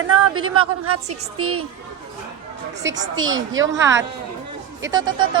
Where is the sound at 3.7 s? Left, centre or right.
Centre.